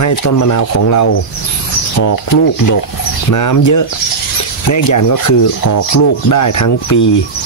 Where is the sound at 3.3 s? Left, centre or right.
Left.